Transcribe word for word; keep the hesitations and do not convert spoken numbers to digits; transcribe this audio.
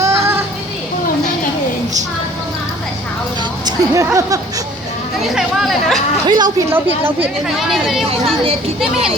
พวกเรานั่งกันเอง ไม่มีใครว่าเลยนะ เฮ้ยเราผิดเราผิดเราผิด ไม่ไม่ นี่เน็ตคิด ไม่เห็น